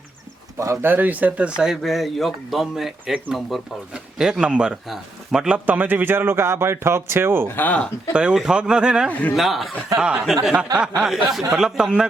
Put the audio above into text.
Powder વિશે તો સાહેબ, એ એકદમ એક નંબર પાવડર. એક નંબર. હા. મતલબ તમે જે વિચારેલું કે આ ભાઈ ઠગ છે એવું? હા. તો એવું ઠગ નથી ને? ના. હા, મતલબ તમને.